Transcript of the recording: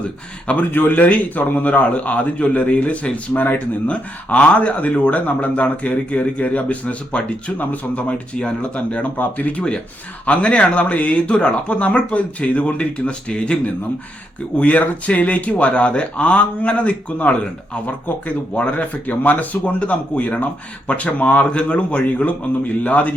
അപ്പോൾ ഒരു ജ്വല്ലറി തുടങ്ങുന്ന ഒരാൾ ആദ്യം ജ്വല്ലറിയിൽ സെയിൽസ്മാനായിട്ട് നിന്ന് അതിലൂടെ നമ്മൾ എന്താണ് കയറി കയറി കയറി ആ ബിസിനസ് പഠിച്ചു നമ്മൾ സ്വന്തമായിട്ട് ചെയ്യാനുള്ള തന്റെ ഇടം പ്രാപ്തിയിലേക്ക് വരിക. അങ്ങനെയാണ് നമ്മൾ ഏതൊരാളും. അപ്പോൾ നമ്മളിപ്പോൾ ചെയ്തുകൊണ്ടിരിക്കുന്ന സ്റ്റേജിൽ നിന്നും ഉയർച്ചയിലേക്ക് വരാതെ അങ്ങനെ നിൽക്കുന്ന ആളുകളുണ്ട്. അവർക്കൊക്കെ ഇത് വളരെ എഫക്റ്റീവ്. മനസ്സുകൊണ്ട് നമുക്ക് ഉയരണം, പക്ഷെ മാർഗങ്ങളും വഴികളും ഒന്നും ഇല്ലാതിരിക്കും.